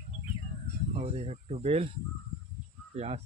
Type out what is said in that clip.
और यह ट्यूबवेल यहाँ।